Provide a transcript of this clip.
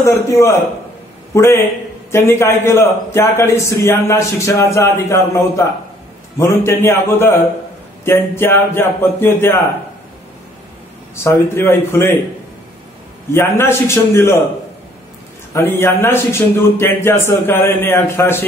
धर्तीवर पुढे त्यांनी काय केलं, त्या काळी स्त्रियांना शिक्षणाचा अधिकार नव्हता, म्हणून त्यांनी अगोदर त्यांच्या ज्या पत्नी होत्या सावित्रीबाई फुले यांना शिक्षण दिलं आणि यांना शिक्षण देऊन त्यांच्या सहकार्याने 1800.